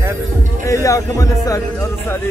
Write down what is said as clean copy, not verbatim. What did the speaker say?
Hey, y'all, come on this side, the other side.